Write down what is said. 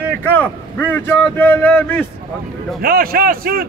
Sendika mücadelemiz yaşasın.